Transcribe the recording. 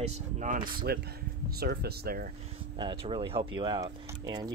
Nice non-slip surface there to really help you out. And you